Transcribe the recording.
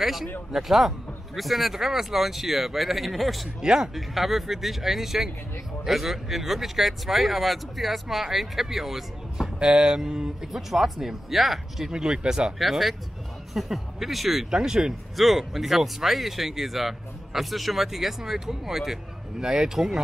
Sprechen? Na klar. Du bist in der Drivers Lounge hier bei der Emotion. Ja. Ich habe für dich ein Geschenk. Also in Wirklichkeit zwei, aber such dir erstmal ein Cappy aus. Ich würde schwarz nehmen. Ja. Steht mir, glaube ich, besser. Perfekt. Ne? Bitteschön. Dankeschön. So, und ich habe zwei Geschenke gesagt. Hast du schon was gegessen oder getrunken heute? Naja, getrunken.